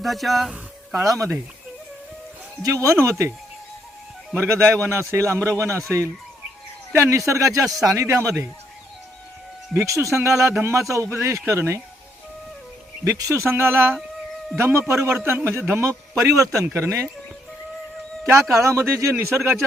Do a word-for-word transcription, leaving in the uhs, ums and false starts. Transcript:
बुद्धाच्या काळामध्ये जे वन होते, मृगदाय वन असेल, आम्रवन असेल, त्या निसर्गाच्या सानिध्यामध्ये भिक्षू संघाला धम्माचा उपदेश करणे, भिक्षू संघाला धम्म परिवर्तन म्हणजे धम्म परिवर्तन करणे, त्या काळामध्ये जे निसर्गाच्या.